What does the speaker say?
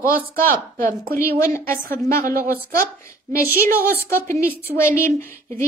L'horoscope, mkul yiwen ad s-xedmeɣ l'horoscope, mačči l'horoscope-nni tettwalim di